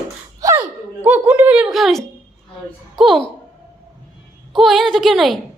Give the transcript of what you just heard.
এই, কো কোনটা বেরিয়ে খেলা কো কো এনে তো কেউ নাই।